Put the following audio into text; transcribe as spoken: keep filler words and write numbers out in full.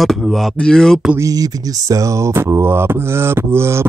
Up, up, you believe in yourself. Up, up, up.